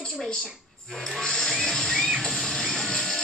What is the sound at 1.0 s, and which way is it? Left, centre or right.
Music, centre.